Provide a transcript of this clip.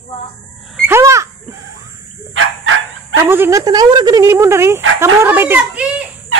Hay wa. Kamu sing nga tanaw ra ganing limon dari. Kamu ra bay.